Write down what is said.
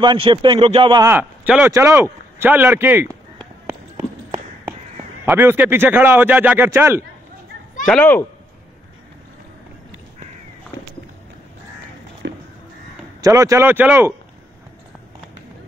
One shifting, रुक जाओ वहां। चलो चलो चल लड़की, अभी उसके पीछे खड़ा हो जा जाकर, चल चलो चलो चलो चलो।